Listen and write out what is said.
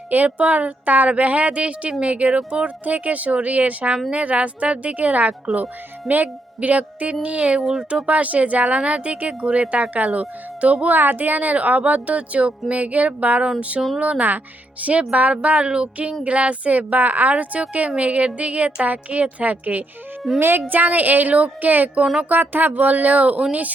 এরপর তার বেহায়া দৃষ্টি মেঘের উপর থেকে সরিয়ে সামনের রাস্তার দিকে রাখলো। মেঘ বিরক্তি নিয়ে উল্টো পাশে জানালার দিকে ঘুরে তাকালো। তবু আদিয়ানের অবাধ্য চোখ মেঘের বারণ শুনল না। সে বারবার লুকিং গ্লাসে বা আর চোখে মেঘের দিকে তাকিয়ে থাকে। মেঘ জানে এই লোককে কোনো কথা বললেও উনি।